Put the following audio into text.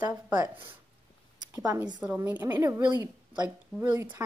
Stuff, but he bought me this little mini, I mean, a really, like, really tiny.